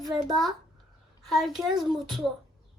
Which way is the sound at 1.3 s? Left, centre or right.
Centre.